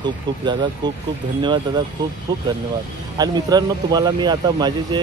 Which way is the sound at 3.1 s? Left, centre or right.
Centre.